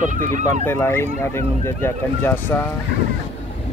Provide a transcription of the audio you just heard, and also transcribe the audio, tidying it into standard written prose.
Seperti di pantai lain ada yang menjajakan jasa.